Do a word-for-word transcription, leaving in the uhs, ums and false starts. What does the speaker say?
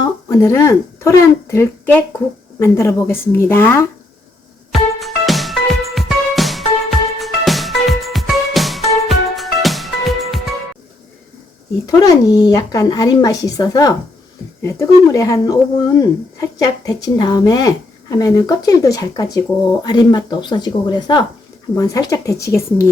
오늘은 토란 들깨국 만들어 보겠습니다. 이 토란이 약간 아린 맛이 있어서 뜨거운 물에 한 오 분 살짝 데친 다음에 하면은 껍질도 잘 까지고 아린 맛도 없어지고 그래서 한번 살짝 데치겠습니다.